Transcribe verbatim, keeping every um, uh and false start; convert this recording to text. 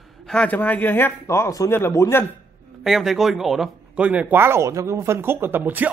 hai chấm hai gi ga héc, đó, số nhân là bốn nhân. Anh em thấy cấu hình có ổn không? Cấu hình này quá là ổn cho cái phân khúc là tầm một triệu.